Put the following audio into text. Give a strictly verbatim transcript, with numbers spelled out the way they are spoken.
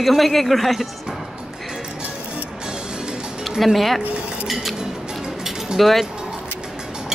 Gamay kay rice. Lami. Good.